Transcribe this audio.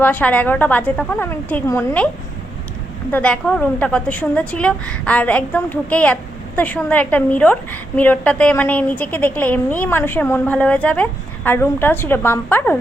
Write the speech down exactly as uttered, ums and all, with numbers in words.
বা সাড়ে এগারোটা বাজে তখন, আমি ঠিক মনে নেই। তো দেখো রুমটা কত সুন্দর ছিল, আর একদম ঢুকেই এত সুন্দর একটা মিরর, মিররটাতে মানে নিজেকে দেখলে এমনিই মানুষের মন ভালো হয়ে যাবে। আর রুমটাও ছিল বাম্পার।